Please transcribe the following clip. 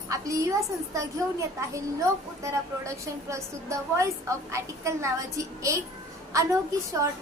आपली युवा संस्था घेऊन येत आहे लोक उतारा प्रोडक्शन प्रस्तुत the voice of article नावाची एक अनोखी शॉर्ट.